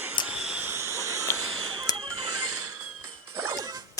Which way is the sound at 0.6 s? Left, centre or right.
Right.